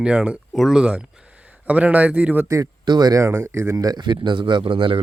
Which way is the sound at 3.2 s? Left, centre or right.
Right.